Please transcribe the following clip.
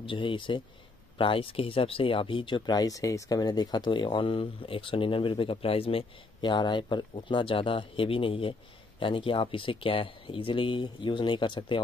जो है इसे प्राइस के हिसाब से अभी जो प्राइस है इसका मैंने देखा तो ऑन 199 रुपये का प्राइस में ये आ रहा है, पर उतना ज़्यादा हेवी नहीं है, यानी कि आप इसे क्या इजीली यूज़ नहीं कर सकते।